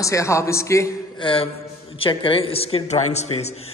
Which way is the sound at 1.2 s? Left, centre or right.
Left.